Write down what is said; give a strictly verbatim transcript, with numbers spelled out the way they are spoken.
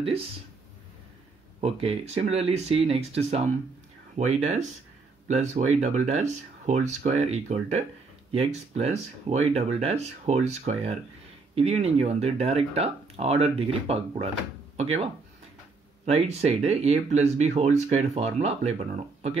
This okay. Similarly, see next sum, y dash plus y double dash whole square equal to x plus y double dash whole square. இதையும் நீங்கள் வந்து டைரெக்டாக order degree பார்க்கக்கூடாது, ஓகேவா? Right side a plus b whole square formula apply பண்ணணும், okay.